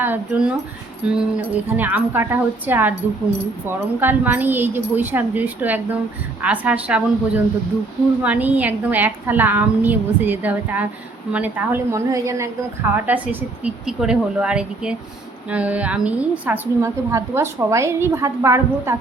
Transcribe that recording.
জন্য এখানে আম কাটা হচ্ছে। আর দুপুর গরমকাল মানেই এই যে বৈশাখ জ্যৈষ্ঠ একদম আষাঢ় শ্রাবণ পর্যন্ত দুপুর মানেই একদম এক থালা আম নিয়ে বসে যেতে হবে। তার মানে তাহলে মনে হয় যেন একদম খাওয়াটা শেষে তৃপ্তি করে হলো। আর এদিকে আমি শাশুড়ি মাকে ভাত দেবো, সবাইয়েরই ভাত বাড়বো।